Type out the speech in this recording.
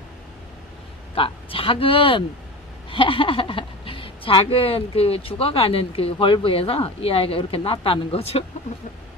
그러니까 작은 그 죽어가는 그 bulb에서 이 아이가 이렇게 났다는 거죠.